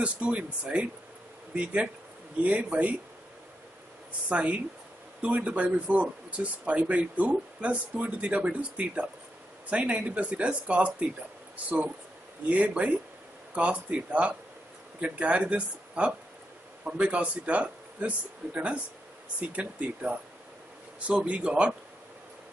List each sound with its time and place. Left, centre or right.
0.0 s speech: right
4.3 s speech: right